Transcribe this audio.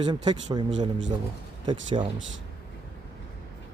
Bizim tek soyumuz elimizde bu. Tek siyahımız.